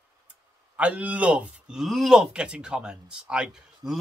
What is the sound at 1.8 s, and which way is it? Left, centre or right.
Speech, centre.